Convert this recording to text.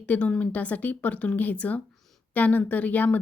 1 ते 2 मिनिटासाठी परतून घ्यायचं. त्यानंतर यामध्ये.